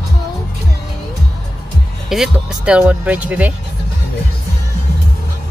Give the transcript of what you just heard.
Okay. Is it still Woodbridge, baby? Yes.